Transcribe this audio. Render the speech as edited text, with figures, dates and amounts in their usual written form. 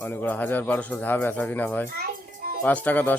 মনে করো 1000-1200 যা বেচা কিনা হয়, 5 টাকা 10।